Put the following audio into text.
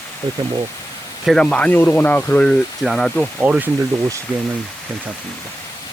이렇게 뭐 계단 많이 오르거나 그러진 않아도 어르신들도 오시기에는 괜찮습니다.